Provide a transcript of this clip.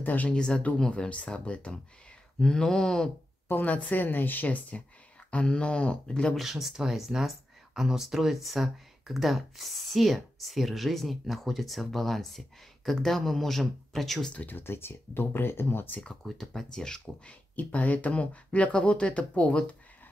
Даже не задумываемся об этом. Но полноценное счастье, оно для большинства из нас, оно строится, когда все сферы жизни находятся в балансе, когда мы можем прочувствовать вот эти добрые эмоции, какую-то поддержку. И поэтому для кого-то это повод.